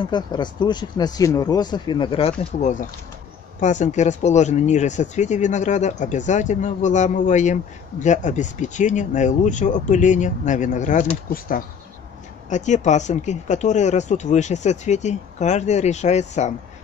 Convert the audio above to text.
Растущих на сильно рослых виноградных лозах. Пасынки, расположенные ниже соцветия винограда, обязательно выламываем для обеспечения наилучшего опыления на виноградных кустах. А те пасынки, которые растут выше соцветий, каждый решает сам.